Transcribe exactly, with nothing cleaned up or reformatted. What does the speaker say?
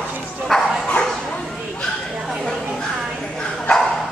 She's still alive.